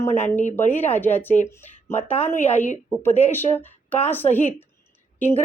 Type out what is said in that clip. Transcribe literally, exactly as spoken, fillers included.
ब्राह्मणांनी बळीराजाचे मतानुयायी उपदेशकांसहित. इंग्रजी.